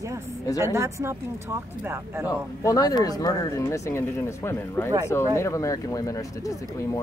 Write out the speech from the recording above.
Yes, and that's not being talked about at all. Well, neither is murdered and missing Indigenous women, right? So Native American women are statistically more